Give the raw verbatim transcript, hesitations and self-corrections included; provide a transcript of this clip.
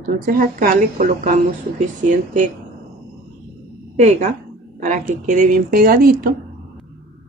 Entonces acá le colocamos suficiente pega para que quede bien pegadito.